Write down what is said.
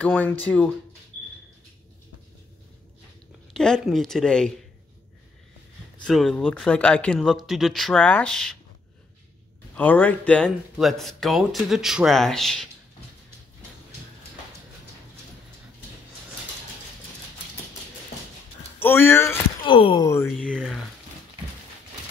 going to get me today. So it looks like I can look through the trash. Alright then, let's go to the trash. Oh yeah, oh yeah.